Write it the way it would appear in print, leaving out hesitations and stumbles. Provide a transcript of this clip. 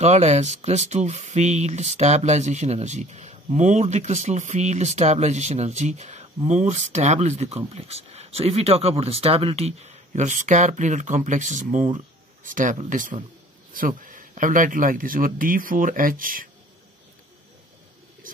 Called as crystal field stabilization energy. More the crystal field stabilization energy, more stable is the complex. So if we talk about the stability, your square planar complex is more stable, this one. So I will write it like this: your D4H is